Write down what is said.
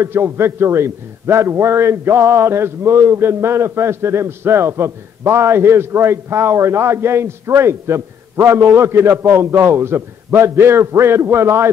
Spiritual victory, that wherein God has moved and manifested Himself by His great power, and I gain strength from looking upon those. But dear friend, when I